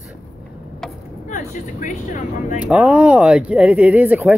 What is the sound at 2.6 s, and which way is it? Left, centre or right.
Speech, centre.